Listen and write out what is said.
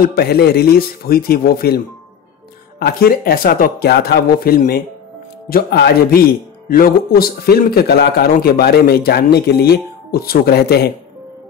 पहले रिलीज हुई थी वो फिल्म। आखिर ऐसा तो क्या था वो फिल्म में जो आज भी लोग उस फिल्म के कलाकारों के बारे में जानने के लिए उत्सुक रहते हैं।